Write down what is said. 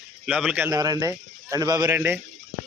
లోపలికి వెళ్దాం రండి. రండి బాబు రండి.